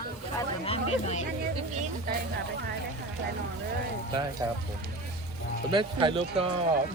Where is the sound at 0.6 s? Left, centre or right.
Centre.